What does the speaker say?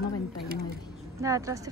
99. La de atrás.